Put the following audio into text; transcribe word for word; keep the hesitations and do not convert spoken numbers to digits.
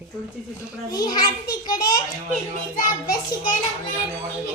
विहान तिकडे हिंदीचा अभ्यास शिकायला लागला आणि.